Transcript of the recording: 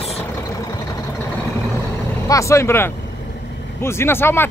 Passou em branco. Buzina saiu uma.